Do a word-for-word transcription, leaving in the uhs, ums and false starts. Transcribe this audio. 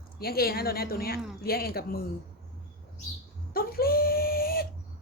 เลี้ยงเองนะตัวเนี้ยตัวเนี้ยเลี้ยงเองกับมือ ตัวเล็ก